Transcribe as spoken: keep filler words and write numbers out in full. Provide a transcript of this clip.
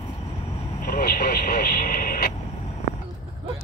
Terus, terus, terus.